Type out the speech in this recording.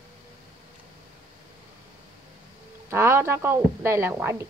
Đó, nó có đây là quả.